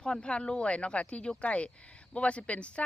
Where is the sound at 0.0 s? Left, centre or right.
Left.